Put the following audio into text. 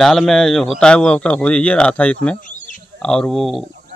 फिलहाल में जो होता है वो तो हो ही रहा था इसमें, और वो।